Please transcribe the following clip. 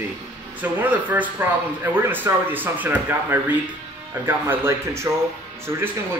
So one of the first problems, and we're going to start with the assumption I've got my reap, I've got my leg control. So we're just going to look